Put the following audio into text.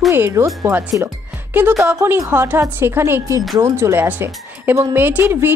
শুয়ে রোদ পোহাচ্ছিল, কিন্তু তখনই হঠাৎ সেখানে একটি ড্রোন চলে আসে এবং মেয়েটির।